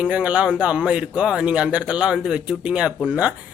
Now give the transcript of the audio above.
எங்கெங்கெல்லாம் வந்து அம்மா இருக்கோ நீங்கள் அந்த இடத்துலலாம் வந்து வச்சு விட்டீங்க அப்படின்னா.